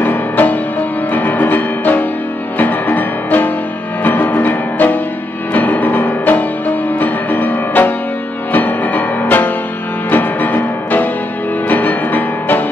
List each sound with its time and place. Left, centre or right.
0.0 s music: left